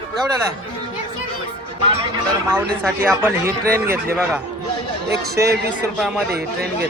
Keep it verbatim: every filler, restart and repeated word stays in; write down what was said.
केवढ्याला आहे? तर माऊलीसाठी आपण ही ट्रेन घेतली बघा, एकशे वीस रुपयामध्ये ही ट्रेन घेतली.